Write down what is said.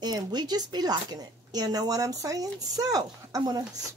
And we just be liking it. You know what I'm saying? So, I'm going to